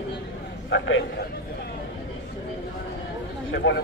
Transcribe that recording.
Aspetta. Se vuole.